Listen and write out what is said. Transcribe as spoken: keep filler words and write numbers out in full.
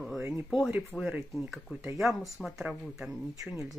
Ни погреб вырыть, ни какую-то яму смотровую, там ничего нельзя.